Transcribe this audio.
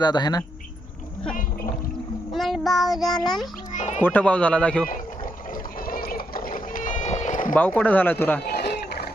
दादा आहे ना? मला भाव झाला. कुठं भाव झाला दाखव. भाव कुठं झाला तुला?